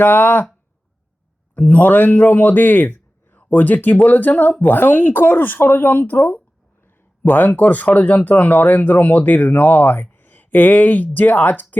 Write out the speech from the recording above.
নরেন্দ্র মোদীর ওই যে কি বলেছে না, ভয়ঙ্কর ষড়যন্ত্র, ভয়ঙ্কর ষড়যন্ত্র নরেন্দ্র মোদীর নয়। এই যে আজকে।